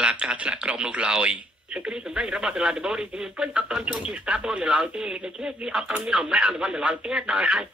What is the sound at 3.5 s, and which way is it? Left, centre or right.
Speech, right.